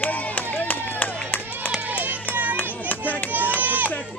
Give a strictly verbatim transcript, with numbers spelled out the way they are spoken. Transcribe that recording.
Protect it now, protect it.